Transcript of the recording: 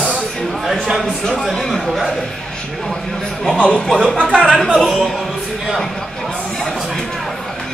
Era Thiago Santos ali na jogada? Ó, o maluco correu pra caralho, maluco. Do cinema.